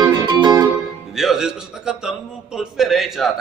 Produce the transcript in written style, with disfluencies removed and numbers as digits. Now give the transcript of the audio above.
Entendeu? Às vezes a pessoa tá cantando num tom diferente. Ah, tá.